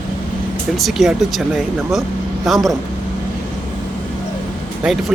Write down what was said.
Tinsukia to Chennai, நம்ம Tambaram. Night ஃபுல்லாக.